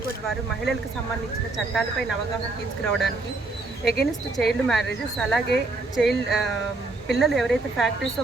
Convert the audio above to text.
వారు మహిళలకు సంబంధించిన చట్టాలపై అవగాహన తీసుకురావడానికి, against child marriages, అలాగే పిల్లలు ఎవరైతే ఫ్యాక్టరీస్లో.